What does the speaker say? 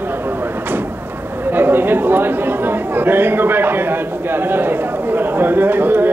Hey, can you hit the light down there? Yeah, you can go back in. I just got it.